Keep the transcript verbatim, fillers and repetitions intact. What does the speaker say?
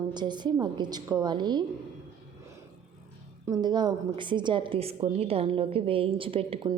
ఉంచేసి మగ్గించుకోవాలి. ముందుగా ఒక మిక్సీ జార్ తీసుకొని దానిలోకి వేయించి పెట్టుకున్న.